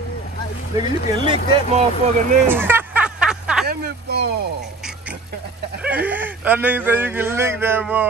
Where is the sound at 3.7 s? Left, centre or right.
Right.